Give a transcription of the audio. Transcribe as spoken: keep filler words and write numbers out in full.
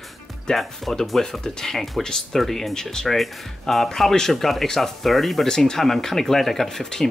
depth or the width of the tank, which is thirty inches, right? Uh, probably should have got the X R thirty, but at the same time, I'm kind of glad I got the fifteen.